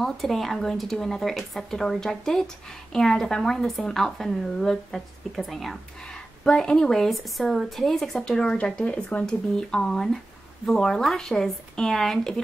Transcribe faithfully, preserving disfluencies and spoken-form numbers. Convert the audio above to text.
Today I'm going to do another accept it or reject it, and if I'm wearing the same outfit and look, that's because I am. But anyways, so today's accept it or reject it is going to be on Velour lashes, and if you